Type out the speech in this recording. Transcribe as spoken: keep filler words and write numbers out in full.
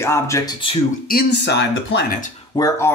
Object to inside the planet, where